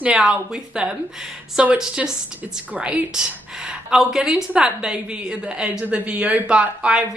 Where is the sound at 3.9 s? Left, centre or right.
Centre.